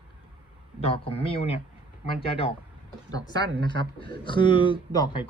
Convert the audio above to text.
ดอกของมิวเนี่ยมันจะดอกสั้นนะครับ คือดอกไข่